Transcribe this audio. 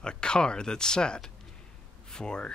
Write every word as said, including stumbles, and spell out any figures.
A car that sat for